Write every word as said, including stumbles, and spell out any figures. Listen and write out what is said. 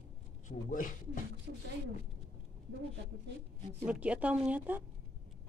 Sugay. Kusog kayo. Dungog ka to, say. Murag kiataw man yata.